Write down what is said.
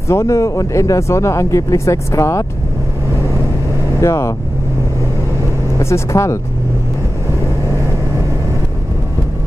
Sonne und in der Sonne angeblich 6 Grad. Ja, es ist kalt.